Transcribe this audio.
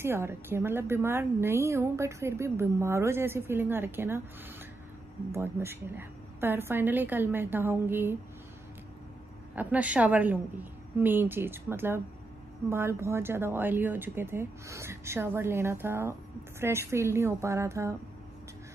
आ रखी है, मतलब बीमार नहीं हूँ बट फिर भी बीमारों जैसी फीलिंग आ रखी है ना, बहुत मुश्किल है। पर फाइनली कल मैं नहाऊंगी, अपना शावर लूँगी, मेन चीज़। मतलब बाल बहुत ज़्यादा ऑयली हो चुके थे, शावर लेना था, फ्रेश फील नहीं हो पा रहा था।